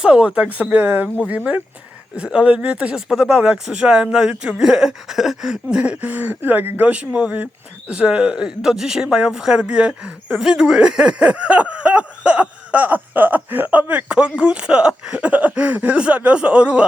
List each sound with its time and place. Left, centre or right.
0.0 s speech: centre
2.1 s speech: centre